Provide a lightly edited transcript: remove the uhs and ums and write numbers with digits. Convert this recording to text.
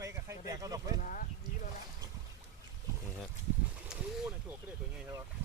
ไปกับใครแตกก็ดอกไป นี่ฮะ โอ้นายโจกก็ได้ตัวใหญ่ใช่ปะ